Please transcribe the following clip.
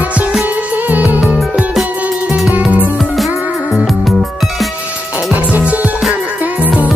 Let you in, you didn't even have to know. An extra key on the first day.